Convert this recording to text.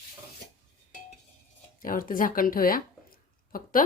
त्यावरती झाकण ठेवूया फक्त.